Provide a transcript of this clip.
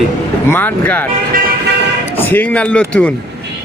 মাঠঘাট signal নতুন।